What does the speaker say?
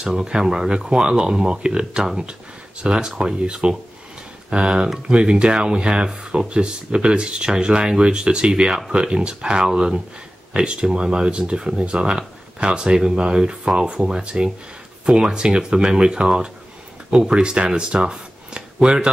External camera. There are quite a lot on the market that don't, so that's quite useful. Moving down, we have obviously ability to change language, the TV output into PAL and HDMI modes and different things like that, power saving mode, file formatting, formatting of the memory card, all pretty standard stuff. Where it